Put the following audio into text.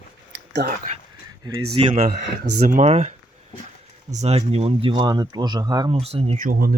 Так, резина зима. Задні вон дивани теж гарно все, нічого не.